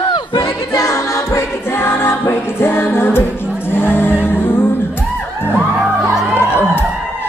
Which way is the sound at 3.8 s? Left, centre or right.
Left.